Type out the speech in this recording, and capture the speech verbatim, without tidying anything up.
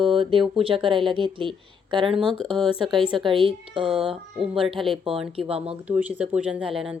देवपूजा करायला घेतली, कारण मग सकाळी सकाळी उंबरठा लेपन किंवा मग तुळशीचं पूजन झाल्यानंतर.